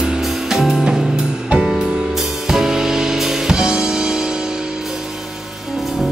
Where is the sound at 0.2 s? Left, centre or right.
Centre.